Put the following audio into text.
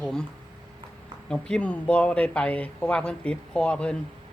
ผม น้องพิมพ์บ่ได้ไป เพราะว่าเพิ่นติดพ่อเพิ่น